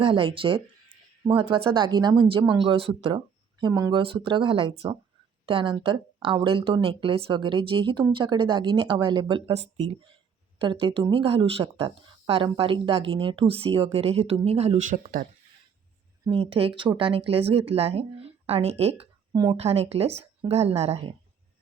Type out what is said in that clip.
घालायचे आहेत. महत्त्वाचा दागिना म्हणजे मंगळसूत्र. हे मंगळसूत्र घालायचं. त्यानंतर आवडेल तो नेकलेस वगैरे जेही तुमच्याकडे दागिने अवेलेबल असतील तर ते तुम्ही घालू शकतात. पारंपरिक दागिने, ठुसी वगैरे हे तुम्ही घालू शकतात. मी इथे एक छोटा नेकलेस घेतला आहे आणि एक मोठा नेकलेस घालणार आहे.